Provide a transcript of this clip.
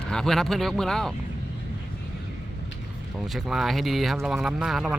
หาเพื่อนครับเพื่อนยกมือแล้ว ต้องเช็คลายให้ดีๆครับระวังล้ำหน้าระวัง